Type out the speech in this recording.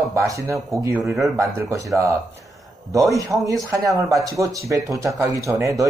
맛있는 고기 요리를 만들 것이라. 너희 형이 사냥을 마치고 집에 도착하기 전에 너희